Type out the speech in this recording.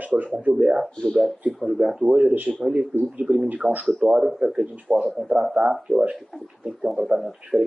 Escritórios com o Gilberto. O Gilberto, fico com o Gilberto hoje, eu deixei com ele, inclusive pedi para ele me indicar um escritório para que a gente possa contratar, porque eu acho que tem que ter um tratamento diferente.